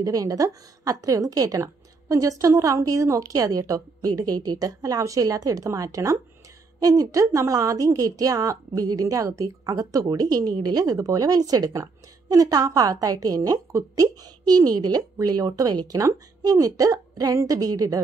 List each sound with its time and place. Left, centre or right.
0.0 s a woman's voice: right
16.0 s a woman's voice: right